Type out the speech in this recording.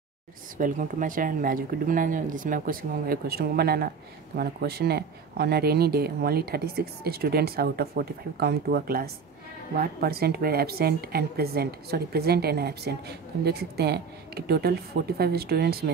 Welcome to my channel. मैं आज video बनाने जिसमें आपको सिखाऊंगा एक क्वेश्चन को बनाना। तो हमारा क्वेश्चन है, on a rainy day only 36 students out of 45 come to a class, what percent were absent and present, sorry present and absent. तो हम देख सकते हैं कि टोटल 45 स्टूडेंट्स में।